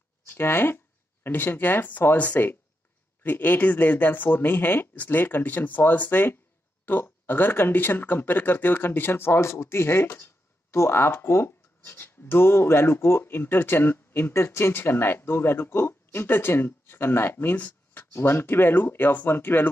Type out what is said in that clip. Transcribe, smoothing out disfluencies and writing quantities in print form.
क्या है, कंडीशन क्या है, फॉल्स है। फिर 8 is less than 4 नहीं है, इसलिए कंडीशन फॉल्स है। तो अगर कंडीशन कंपेयर करते हुए कंडीशन फॉल्स होती है तो आपको दो वैल्यू को इंटरचेंज करना है, दो वैल्यू को इंटरचेंज करना है। मीन्स 1 की value, A of 1 की वैल्यू।